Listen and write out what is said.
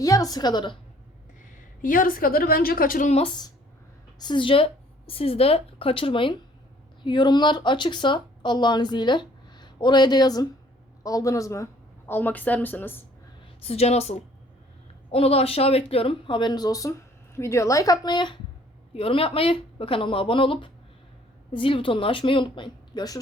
Yarısı kadarı. Yarısı kadarı bence kaçırılmaz. Sizce siz de kaçırmayın. Yorumlar açıksa Allah'ın izniyle oraya da yazın. Aldınız mı? Almak ister misiniz? Sizce nasıl? Onu da aşağı bekliyorum. Haberiniz olsun. Videoya like atmayı, yorum yapmayı ve kanalıma abone olup zil butonunu açmayı unutmayın. Görüşürüz.